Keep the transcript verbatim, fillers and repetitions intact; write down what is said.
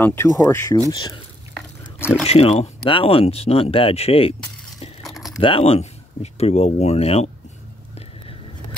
Two horseshoes, which, you know, that one's not in bad shape. That one was pretty well worn out.